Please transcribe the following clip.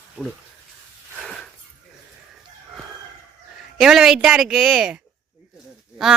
எவ்வளோ வெயிட்டாக இருக்கு?